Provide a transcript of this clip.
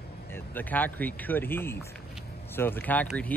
The concrete could heave. So if the concrete